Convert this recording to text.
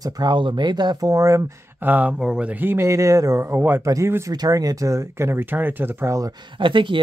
The Prowler made that for him, or whether he made it or what, but he was going to return it to the Prowler. I think he